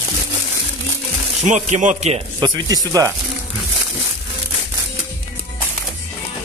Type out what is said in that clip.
Шмотки-мотки, посвети сюда.